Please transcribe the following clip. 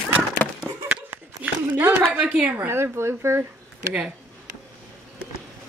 You're gonna break my camera. Another blooper. Okay.